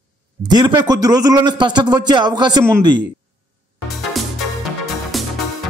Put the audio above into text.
దీనిపై కొద్ది రోజుల్లోనే స్పష్టత వచ్చే అవకాశం ఉంది.